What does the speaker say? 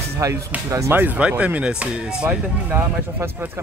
Raízes culturais. Mas vai terminar esse... Vai terminar, mas já faz praticamente.